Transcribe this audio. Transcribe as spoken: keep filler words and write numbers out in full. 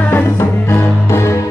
(no speech)